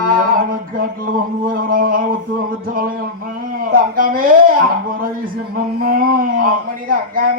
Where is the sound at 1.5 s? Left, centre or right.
Right.